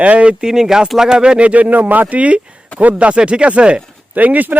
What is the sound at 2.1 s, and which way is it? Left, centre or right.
Speech, right.